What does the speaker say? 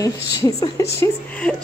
She's